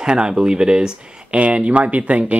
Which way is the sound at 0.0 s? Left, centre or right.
Centre.